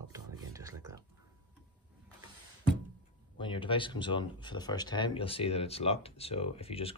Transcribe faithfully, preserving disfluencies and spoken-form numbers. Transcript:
Popped on again just like that. When your device comes on for the first time, you'll see that it's locked. So if you just